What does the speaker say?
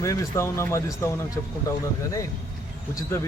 మేము ఇస్తా ఉన్నాం, అది ఇస్తా ఉన్నాం చెప్పుకుంటా ఉన్నారు. కానీ ఉచిత